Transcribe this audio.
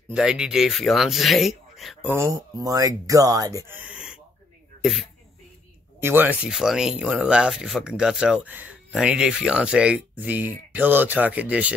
90 Day Fiancé. Oh my God. If you want to see funny, you want to laugh your fucking guts out, 90 Day Fiancé, the Pillow Talk edition.